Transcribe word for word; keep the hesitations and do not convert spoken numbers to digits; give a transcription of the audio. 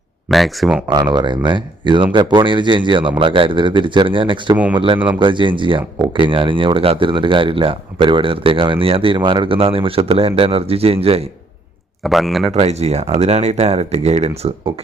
Maximum ആണ് പറയുന്നത്. ഇത് നമുക്ക് എപ്പോൾ വേണമെങ്കിലും ചേഞ്ച് ചെയ്യാം. നമ്മൾ ആ കാര്യത്തിൽ തിരിച്ചറിഞ്ഞാൽ നെക്സ്റ്റ് മൂമെൻറ്റിൽ തന്നെ നമുക്കത് ചേഞ്ച് ചെയ്യാം. ഓക്കെ, ഞാനിനി ഇവിടെ കാത്തിരുന്നിട്ട് കാര്യമില്ല, പരിപാടി നിർത്തിയേക്കാമെന്ന് ഞാൻ തീരുമാനം എടുക്കുന്ന ആ നിമിഷത്തിൽ എൻ്റെ എനർജി ചേഞ്ചായി. അപ്പം അങ്ങനെ ട്രൈ ചെയ്യുക. അതിനാണ് ഈ tarot guidance. Okay.